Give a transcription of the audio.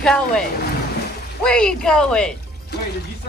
Going? Where are you going? Wait, did you say?